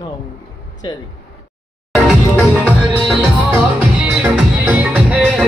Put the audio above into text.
चलिए।